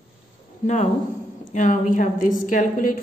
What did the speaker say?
Now we have this calculate.